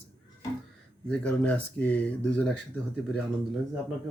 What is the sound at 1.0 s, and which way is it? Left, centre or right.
A man's voice, centre.